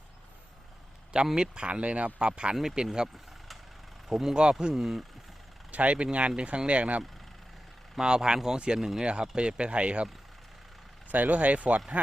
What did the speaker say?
จำมิดผานเลยนะครับปรับผานไม่เป็นครับ ผมก็เพิ่ง ใช้เป็นงานเป็นครั้งแรกนะครับ มาเอาผานของเสียหนึ่งเนี่ยครับ ไปไถครับ ใส่รถไถฟอร์ด